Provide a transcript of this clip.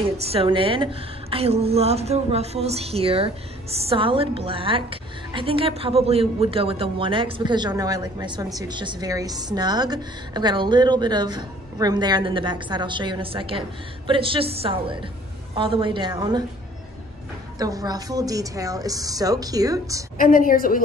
It's sewn in. I love the ruffles here, solid black. I think I probably would go with the 1X because y'all know I like my swimsuits just very snug. I've got a little bit of room there, and then the back side I'll show you in a second, but it's just solid all the way down. The ruffle detail is so cute. And then here's what we